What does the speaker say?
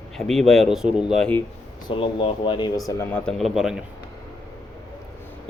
ഹബീബായ റസൂലുള്ളാഹി സ്വല്ലല്ലാഹു അലൈഹി വസല്ലമ തങ്ങൾ പറഞ്ഞു.